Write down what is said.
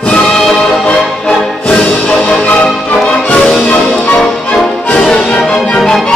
(no speech)